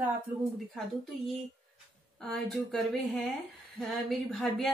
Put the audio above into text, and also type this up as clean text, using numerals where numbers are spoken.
आप लोगों को दिखा दूं तो ये जो करवे हैं मेरी भाभियां।